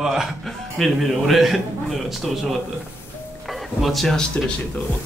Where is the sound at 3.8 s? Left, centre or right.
Centre.